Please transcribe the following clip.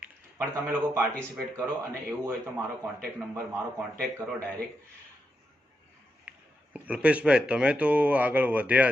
પણ તમે લોકો પાર્ટિસિપેટ કરો અને એવું હોય તો મારો કોન્ટેક્ટ નંબર, મારો કોન્ટેક્ટ કરો ડાયરેક્ટ. અલ્પેશભાઈ, તમે તો આગળ વધ્યા.